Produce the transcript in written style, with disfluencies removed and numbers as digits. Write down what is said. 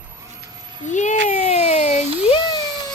ইয়ে ইয়ে।